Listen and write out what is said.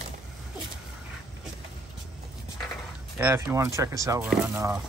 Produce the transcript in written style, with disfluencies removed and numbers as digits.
Yeah, if you want to check us out, we're on